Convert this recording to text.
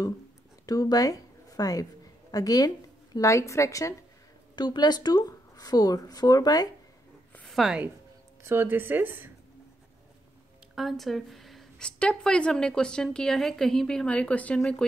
2 by 5. Again like fraction, 2 plus 2 4, 4 by 5. So this is answer. Step wise हमने question किया है, कहीं भी हमारे क्वेश्चन में कोई।